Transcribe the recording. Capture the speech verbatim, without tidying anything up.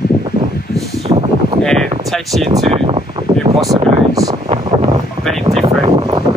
And it takes you into new possibilities of being different.